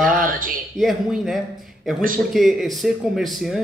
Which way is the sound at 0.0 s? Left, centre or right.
Right.